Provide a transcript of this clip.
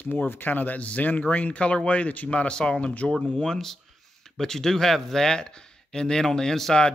More of kind of that Zen green colorway that you might have saw on them Jordan 1s. But you do have that. And then on the inside,